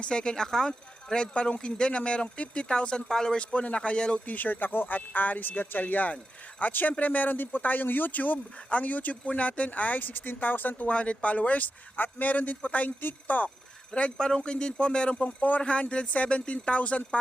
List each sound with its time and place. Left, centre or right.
0.0 s speech: centre
0.7 s a man's voice: left
4.3 s speech: left
10.8 s a man's voice: left
14.2 s a man's voice: centre